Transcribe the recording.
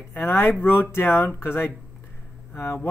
And I wrote down, because I